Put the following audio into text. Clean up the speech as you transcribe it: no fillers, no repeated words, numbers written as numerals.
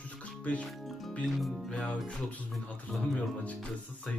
345 bin veya 330 bin, hatırlamıyorum açıkçası sayı.